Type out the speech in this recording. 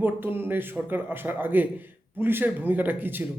পরিবর্তনের সরকার আসার আগে পুলিশের ভূমিকাটা কী ছিল?